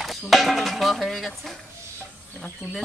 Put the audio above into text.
সুন্দর করে ধোয়া হয়ে গেছে, এবার তুলে।